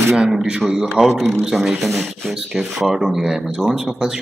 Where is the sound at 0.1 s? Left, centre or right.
Centre.